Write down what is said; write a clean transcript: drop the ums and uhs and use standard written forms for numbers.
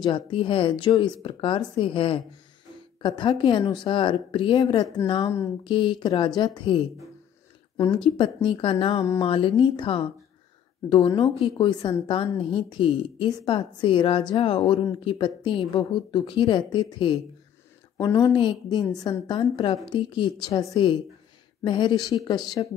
जाती है, जो इस प्रकार से है। कथा के अनुसार प्रियव्रत नाम के एक राजा थे। उनकी पत्नी का नाम मालिनी था। दोनों की कोई संतान नहीं थी। इस बात से राजा और उनकी पत्नी बहुत दुखी रहते थे। उन्होंने एक दिन संतान प्राप्ति की इच्छा से महर्षि कश्यप।